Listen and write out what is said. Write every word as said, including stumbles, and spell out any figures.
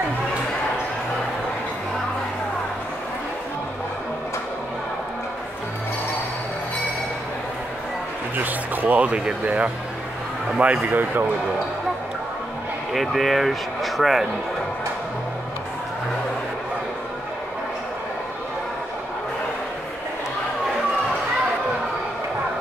There's just clothing in there. I might be gonna go in there. And there's Trend.